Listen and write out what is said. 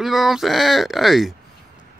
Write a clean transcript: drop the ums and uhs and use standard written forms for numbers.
You know what I'm saying? Hey,